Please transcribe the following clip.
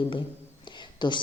Тож.